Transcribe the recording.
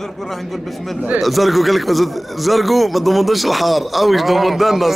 راح نقول بسم الله. زرقو قال لك زرقو ما دومونداش الحار، او دوموندانا.